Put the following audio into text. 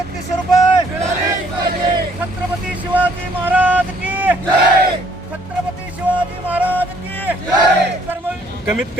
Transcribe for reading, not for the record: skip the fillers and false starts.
3100 रुपये. छत्रपती शिवाजी महाराज की, छत्रपती शिवाजी महाराज की. कमीत.